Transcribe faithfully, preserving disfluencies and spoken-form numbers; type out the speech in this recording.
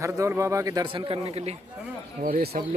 हरदौल बाबा के दर्शन करने के लिए। और ये सब लोग।